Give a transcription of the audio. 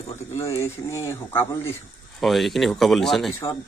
গতিকেলৈ এইখিনি শুকাবলৈ দিছোঁ। হয়, এইখিনি শুকাবলৈ দিছে নে? পিছত।